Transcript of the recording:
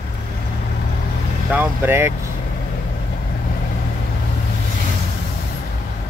Tá um break.